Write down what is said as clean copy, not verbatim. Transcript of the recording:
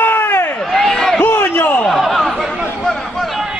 ¡Puño!